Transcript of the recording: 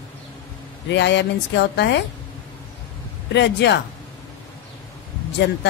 रियाया means क्या होता है? प्रजा, जनता।